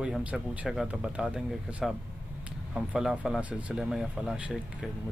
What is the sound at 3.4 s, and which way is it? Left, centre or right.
Speech, right.